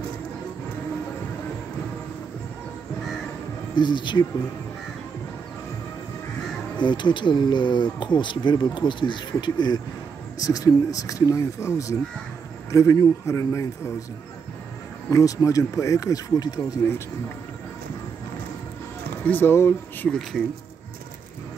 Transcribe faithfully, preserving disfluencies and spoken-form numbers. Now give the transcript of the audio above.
This is cheaper. Uh, total uh, cost, variable cost is forty, uh, sixteen, sixty-nine thousand. Revenue one hundred nine thousand. Gross margin per acre is forty thousand eight hundred. These are all sugarcane.